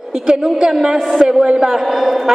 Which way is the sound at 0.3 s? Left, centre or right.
Centre.